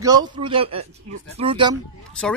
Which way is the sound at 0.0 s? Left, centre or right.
Centre.